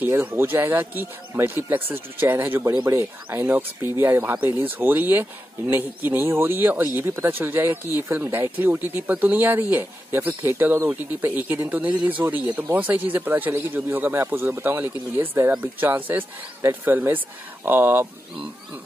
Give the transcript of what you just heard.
Clear हो जाएगा कि मल्टीप्लेक्सेस जो चैन है, जो बड़े बड़े आइनॉक्स, PVR, वहाँ पे रिलीज हो रही है नहीं कि नहीं हो रही है। और ये भी पता चल जाएगा कि ये film directly OTT पर तो नहीं आ रही है या फिर थिएटर और OTT पर एक ही दिन तो नहीं रिलीज हो रही है। तो बहुत सारी चीज़ें पता चलेगी, जो भी होगा मैं आपको जरूर बताऊंगा। लेकिन yes, there are big chances that film is